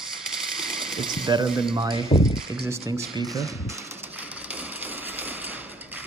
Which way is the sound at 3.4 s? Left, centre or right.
Centre.